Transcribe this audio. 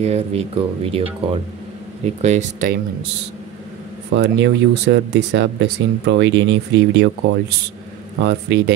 Here we go, video call requires diamonds. For new user, this app doesn't provide any free video calls or free.